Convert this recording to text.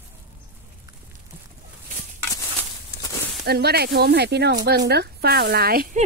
เอิ้นบ่ได้ถมให้พี่น้องเบิ่งเด้อ ฟ้าวหลาย